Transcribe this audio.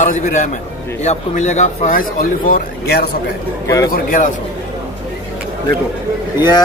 12 GB RAM है, ये आपको मिलेगा price only for 1100 का है, ओनली फॉर 1100। देखो ये।